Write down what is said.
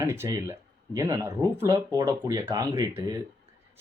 நிச்சயம் இல்லை. என்னென்னா ரூஃபில் போடக்கூடிய காங்கிரீட்டு.